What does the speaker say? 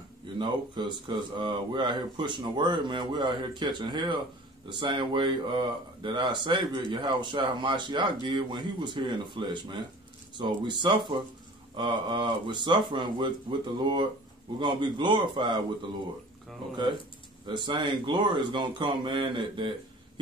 You know, because we're out here pushing the word, man. We're out here catching hell the same way that our Savior, Yahawashi HaMashiach, did when he was here in the flesh, man. So we suffer, we're suffering with the Lord. We're going to be glorified with the Lord, okay? That same glory is going to come, man, that